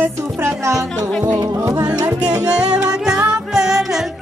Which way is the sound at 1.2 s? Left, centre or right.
Right.